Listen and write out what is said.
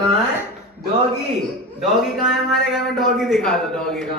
कहाँ है doggy? Doggy कहाँ है हमारे घर में? डॉगी दिखा दो, डॉगी कहाँ?